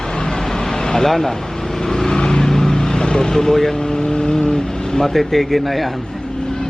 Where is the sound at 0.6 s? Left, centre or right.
Centre.